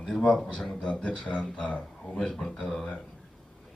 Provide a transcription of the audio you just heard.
ನಿರ್ಮಾಪಕ ಸಂಘದ ಅಧ್ಯಕ್ಷ ಅಂತ ಉಮೇಶ್ ಬಣಕಾರ್ ಅವರೇ.